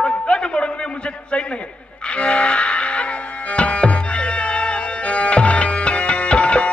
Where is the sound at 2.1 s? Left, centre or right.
Left.